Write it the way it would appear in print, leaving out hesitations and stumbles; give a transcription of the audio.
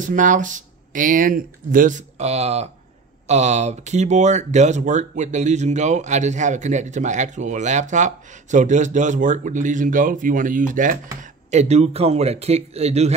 Mouse and this keyboard does work with the Legion Go. I just have it connected to my actual laptop. So this does work with the Legion Go if you want to use that. It do come with a kick. It do.